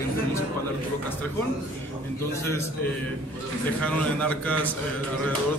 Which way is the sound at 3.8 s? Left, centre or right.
Centre.